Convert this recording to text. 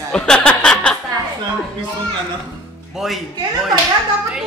Sa mismong ano? Boy! Kailan ba yan? Dapat.